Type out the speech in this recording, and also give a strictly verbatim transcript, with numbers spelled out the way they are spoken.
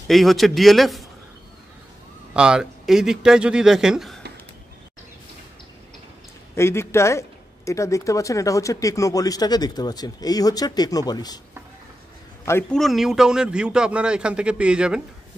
এই হচ্ছে ডিএলএফ। আর এই দিকটায় যদি দেখেন, এই দিকটায় এটা দেখতে পাচ্ছেন, এটা হচ্ছে টেকনোপলিসটাকে দেখতে পাচ্ছেন, এই হচ্ছে টেকনোপলিস। আর এই পুরো নিউ টাউনের ভিউটা আপনারা এখান থেকে পেয়ে যাবেন।